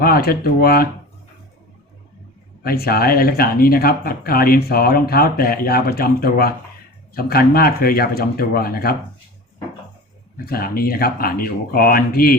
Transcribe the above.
ผ้าเช็ดตัว ไฟฉายอะไรลักษณะนี้นะครับปากกาดินสอรองเท้าแตะยาประจำตัว สำคัญมากคือยาประจำตัวนะครับ ลักษณะนี้นะครับนี่อุปกรณ์ที่